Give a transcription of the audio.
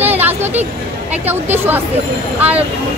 রাজনৈতিক একটা উদ্দেশ্য আছে। আর।